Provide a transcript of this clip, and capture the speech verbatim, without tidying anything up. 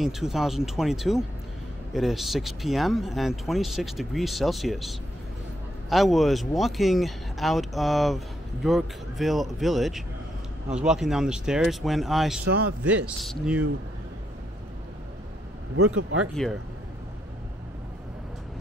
two thousand twenty-two. It is six P M and twenty-six degrees Celsius. I was walking out of Yorkville Village. I was walking down the stairs when I saw this new work of art here.